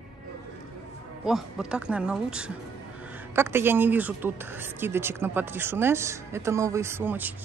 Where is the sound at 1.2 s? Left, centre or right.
Centre.